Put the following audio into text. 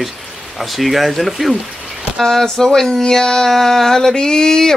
I'll see you guys in a few. So when ya.